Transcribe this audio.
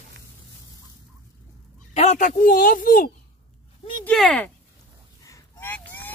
Ela tá com ovo! Miguel!